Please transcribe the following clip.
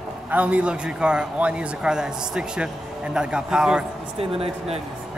I don't need a luxury car. All I need is a car that has a stick shift and that got power. Stay in the 1990s.